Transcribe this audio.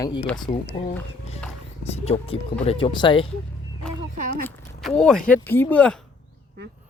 ยังอีกละสูโอ้ สิจบคลิปก็บ่ได้จบใส่ อะไรขาวๆค่ะ โอ้ยเฮ็ดผีเบื่อ ฮะ?